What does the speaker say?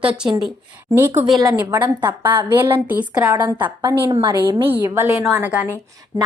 గుర్తొచ్చింది. నీకు వీళ్ళనివ్వడం తప్ప, వీళ్ళని తీసుకురావడం తప్ప నేను మరేమీ ఇవ్వలేను అనగానే.